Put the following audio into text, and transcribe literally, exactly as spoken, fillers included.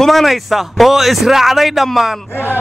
Tumanaysa oo israacday dhammaan.